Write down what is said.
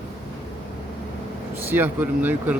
Şu siyah bölümden yukarı.